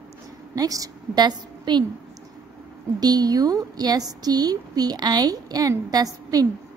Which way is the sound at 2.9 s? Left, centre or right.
Right.